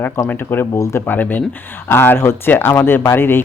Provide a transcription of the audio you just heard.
Comment করে বলতে পারবেন। আর হচ্ছে আমাদের বাড়ির এই